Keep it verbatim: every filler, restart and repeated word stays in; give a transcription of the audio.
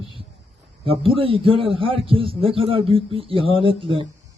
Ya burayı gören herkes ne kadar büyük bir ihanetle.